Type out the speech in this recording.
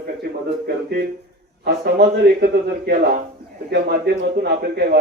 प्रकारची मदत करतील. हा समाज जर एकत्र जर केला तर त्या माध्यमातून आपल्याला काही.